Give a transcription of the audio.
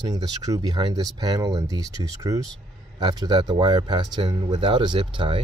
The screw behind this panel and these two screws. After that, the wire passed in without a zip tie.